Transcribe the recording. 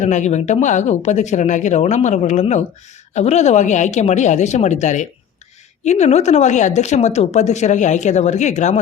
ವೆಂಕಟಮ್ಮ ಹಾಗೂ ಉಪಾಧ್ಯಕ್ಷರನ್ನಾಗಿ ರವಣಮ್ಮರವರನ್ನು ಅವಿರೋಧವಾಗಿ ಆಯ್ಕೆ ಮಾಡಿ ಆದೇಶ ಮಾಡಿದ್ದಾರೆ. ಇನ್ನು ನೂತನವಾಗಿ ಅಧ್ಯಕ್ಷ ಮತ್ತು ಉಪಾಧ್ಯಕ್ಷರಾಗಿ ಆಯ್ಕೆಯಾದವರಿಗೆ ಗ್ರಾಮ.